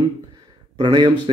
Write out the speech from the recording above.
പ്രണയം.